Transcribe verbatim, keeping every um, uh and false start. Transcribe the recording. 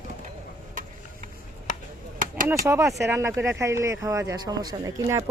এনে সব আছে, রান্না করে খাইলে খাওয়া যায়, সমস্যা নেই। কিনা।